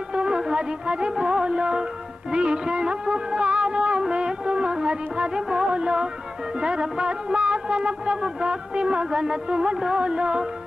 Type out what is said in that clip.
तुम हरि हरि बोलो, भीषण पुकारों में तुम हरि हरि बोलो। धर पद्मासन प्रभु भक्ति मगन तुम डोलो।